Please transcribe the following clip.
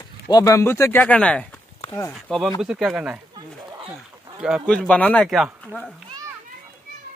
वो बैम्बू से क्या करना है? हाँ। वो बैम्बू से क्या करना है? हाँ। कुछ बनाना है क्या? हाँ।